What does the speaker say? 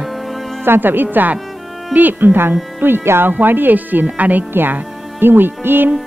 31节，你毋通对耶和华你的神按呢行，因为𪜶。